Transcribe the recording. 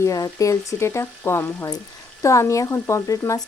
তেল ছিটেটা কম হয়। তো আমি এখন পমফ্রেট মাছ।